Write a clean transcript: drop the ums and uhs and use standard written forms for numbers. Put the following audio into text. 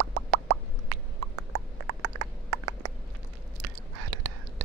Rat-a-tat.